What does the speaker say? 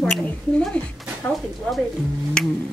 Born in 1811. Healthy, well baby.